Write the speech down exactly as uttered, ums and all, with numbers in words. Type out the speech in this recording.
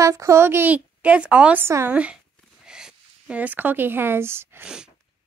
Love corgi. That's awesome. Yeah, this corgi has.